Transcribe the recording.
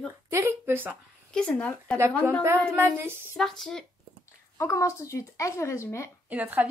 D'Éric Pessan, qui se nomme La plus grande peur de ma vie. C'est parti. On commence tout de suite avec le résumé. Et notre avis.